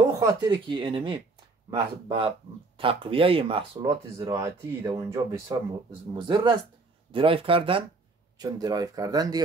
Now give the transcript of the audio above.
او خاطر که انمی با تقویه محصولات زراعتی در اونجا بسیار مضر است drive کردن، چون درایو کردن دیگه.